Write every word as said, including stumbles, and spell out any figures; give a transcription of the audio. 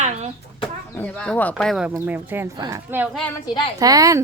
ก็บอกไปว่าบ่แมวแทนฝาก แมวแค่มันสีได้ แทน